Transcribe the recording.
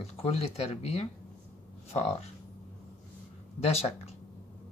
الكل تربيع في R. ده شكل.